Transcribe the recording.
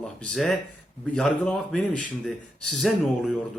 bize. Yargılamak benim işimdi. Size ne oluyordu?